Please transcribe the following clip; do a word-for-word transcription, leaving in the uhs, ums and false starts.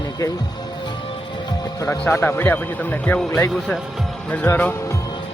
કઈ થોડાક સાટા પડ્યા પછી તમને કેવું લાગ્યું છે નજારો.